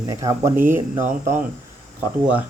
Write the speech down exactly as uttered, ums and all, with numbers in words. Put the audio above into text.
นะครับ วันนี้น้องต้องขอตัว